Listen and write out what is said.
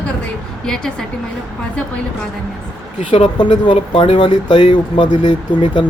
करता येईल याच्यासाठी माझं पहिलं प्राधान्य असतं. किशोरप्पांनी तुम्हाला पाणीवाली ताई उपमा दिली, तुम्ही त्यांना.